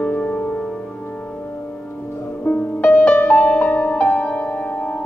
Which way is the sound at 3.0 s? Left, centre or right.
Left.